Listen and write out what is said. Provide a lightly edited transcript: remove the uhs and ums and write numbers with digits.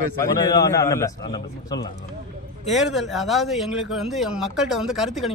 சொல்லலாம். தேர்தல் அதாவது எங்களுக்கு வந்து எங்க மக்கள்கிட்ட வந்து கருத்து கணிப்பு.